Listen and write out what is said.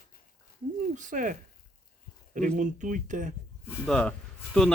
Ну, все. Ремонтуйте. Да. Хто